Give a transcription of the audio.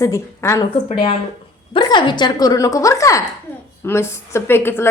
कधी आणू कपडे आणू बरं का, विचार करू नको बरं का. मस्त पैकी तुला.